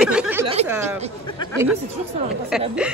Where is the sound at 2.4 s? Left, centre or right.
Centre.